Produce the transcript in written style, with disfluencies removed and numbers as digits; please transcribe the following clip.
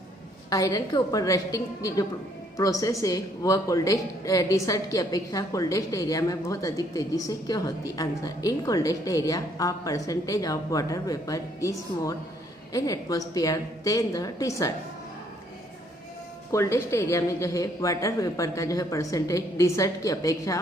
Iron के ऊपर rusting की जो प्रोसेस है वह कोल्डेस्ट डिसर्ट की अपेक्षा कोल्डेस्ट एरिया में बहुत अधिक तेजी से क्यों होती? Answer, in coldest area of percentage of water vapour is more in atmosphere than the desert. Coldest area में जो है वाटर वेपर का जो है परसेंटेज डिसर्ट की अपेक्षा।